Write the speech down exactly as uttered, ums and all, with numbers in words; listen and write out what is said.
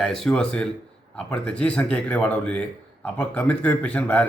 I C U असेल, आपण त्याचीही संख्या इकडे वाढवलेली आहे. आपण कमीत कमी पेशंट बाहेर.